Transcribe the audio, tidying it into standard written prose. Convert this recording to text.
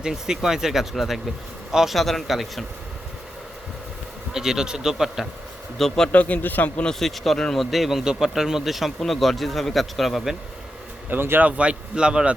সিকোয়েন্সের কাজ করা থাকবে। অসাধারণ কালেকশন। এই যেটা হচ্ছে দোপাট্টা, দোপাট্টাও কিন্তু সম্পূর্ণ সুইচ কটনের মধ্যে এবং দোপাট্টার মধ্যে সম্পূর্ণ গর্জিয়াসভাবে কাজ করা পাবেন। এবং যারা হোয়াইট লাভার।